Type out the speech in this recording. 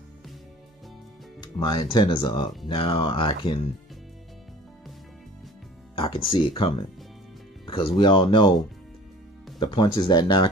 My antennas are up. Now I can see it coming. Because we all know the punches that knock